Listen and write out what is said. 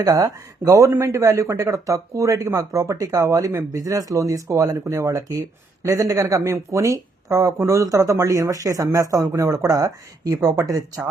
Government value కంటే కూడా తక్కువ రేటుకి మాకు ప్రాపర్టీ కావాలి, మేము బిజినెస్ లోన్ తీసుకోవాలనుకునే వాళ్ళకి, లేదంటే కనుక మేము కొని కొన్ని రోజుల తర్వాత మళ్ళీ ఇన్వెస్ట్ చేసి అమ్మేస్తాం అనుకునే వాళ్ళు కూడా ఈ ప్రాపర్టీ చాలా.